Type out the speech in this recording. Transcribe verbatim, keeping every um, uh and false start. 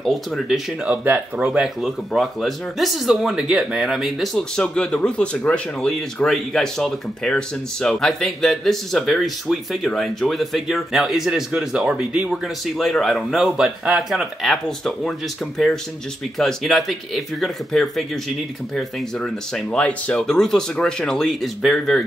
Ultimate Edition of that throwback look of Brock Lesnar. This is the one to get, man. I mean, this looks so good. The Ruthless Aggression Elite is great. You guys saw the comparisons, so I think that this is a very sweet figure. I enjoy the figure. Now, is it as good as the R V D we're going to see later? I don't know, but uh, kind of apples to oranges comparison, just because, you know, I think if you're going to compare figures, you need to compare things that are in the same light. So the Ruthless Aggression Elite is very, very